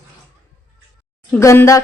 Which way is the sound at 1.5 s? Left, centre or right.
Left.